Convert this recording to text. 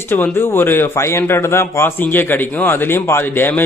வந்து ஒரு 500 தான் பாசிங்கே கிடைக்கும். அதுலேயும் பாதி டேமேஜ்.